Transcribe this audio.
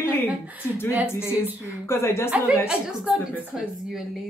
Willing to do That's very dishes true. Because I just know that she cooks I just thought it's the best. because you're lazy.